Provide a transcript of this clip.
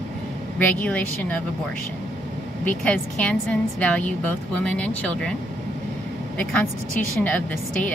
Regulation of abortion. Because Kansans value both women and children, the Constitution of the state